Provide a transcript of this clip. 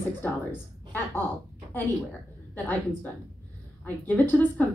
$6 at all, anywhere that I can spend. I give it to this company.